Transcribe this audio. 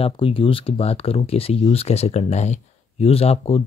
आपको यूज़ की बात करूँ कि इसे यूज़ कैसे करना है, यूज़ आपको।